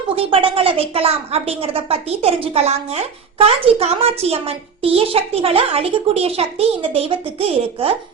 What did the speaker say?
புகைப்படங்களை வைக்கலாம் அப்படிங்கறத பத்தி தெரிஞ்சுக்கலாங்க. காஞ்சி காமாட்சி அம்மன் தீய சக்திகளை அழிக்கக்கூடிய சக்தி இந்த தெய்வத்துக்கு இருக்கு.